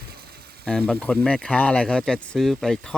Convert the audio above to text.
บางคนแม่ค้าอะไรเขาจะซื้อไปทอด